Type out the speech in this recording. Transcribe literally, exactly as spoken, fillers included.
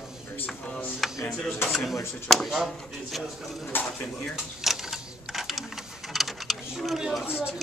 Very simple. And there's a similar situation up in here.